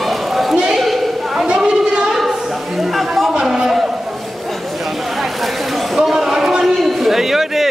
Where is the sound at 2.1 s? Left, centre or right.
Centre.